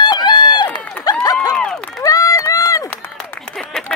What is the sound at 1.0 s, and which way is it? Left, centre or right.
Run, left.